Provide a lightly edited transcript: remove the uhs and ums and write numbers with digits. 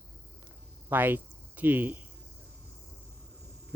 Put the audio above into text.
ไปที่